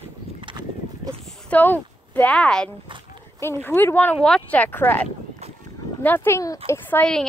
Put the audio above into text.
It's so bad. I mean, who would want to watch that crap? Nothing exciting.